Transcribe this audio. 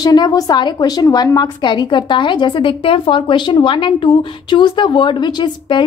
है वो सारे question 1 marks carry करता है। जैसे देखते हैं, for question 1 and 2 choose the word which is spelled.